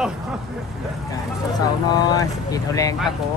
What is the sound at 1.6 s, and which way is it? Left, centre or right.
Speech, centre.